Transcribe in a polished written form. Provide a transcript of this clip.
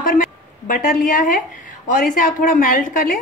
पर मैं बटर लिया है और इसे आप थोड़ा मेल्ट कर लें।